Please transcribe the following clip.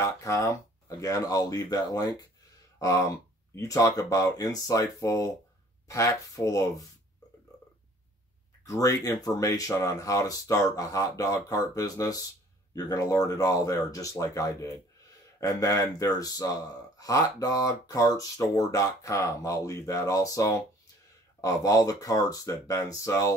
.com. Again, I'll leave that link. You talk about insightful, packed full of great information on how to start a hot dog cart business. You're going to learn it all there, just like I did. And then there's hotdogcartstore.com. I'll leave that also. Of all the carts that Ben sells.